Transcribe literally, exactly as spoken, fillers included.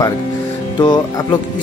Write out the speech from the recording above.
Park. तो आप लोग।